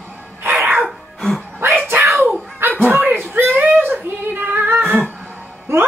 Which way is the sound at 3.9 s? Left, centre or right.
Right.